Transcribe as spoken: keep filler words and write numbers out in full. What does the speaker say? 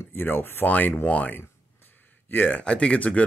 You know, fine wine. Yeah, I think it's a good